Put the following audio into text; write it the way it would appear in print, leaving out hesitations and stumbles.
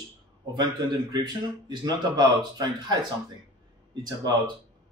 Of end-to-end encryption is not about trying to hide something. It's about